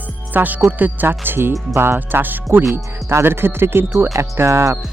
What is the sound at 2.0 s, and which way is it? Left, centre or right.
Speech, right.